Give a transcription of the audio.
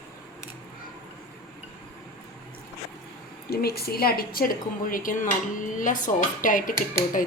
ഇത് മിക്സിയിൽ അടിച്ചെടുക്കുമ്പോഴേക്കും നല്ല സോഫ്റ്റായിട്ട് കിട്ടും കേട്ടോ.